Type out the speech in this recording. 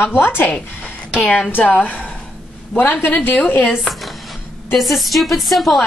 Latte. And what I'm going to do is, this is stupid simple.